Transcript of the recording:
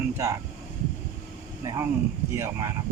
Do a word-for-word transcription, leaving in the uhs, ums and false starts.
จาก ในห้องเยียออกมานะครับ